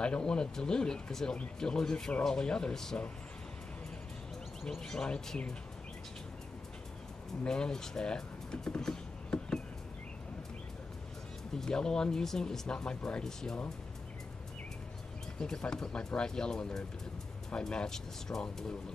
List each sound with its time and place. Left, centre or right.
0.0 s speech: left
4.6 s speech: centre
5.0 s speech: left
7.4 s speech: left
11.5 s speech: centre
15.3 s speech: centre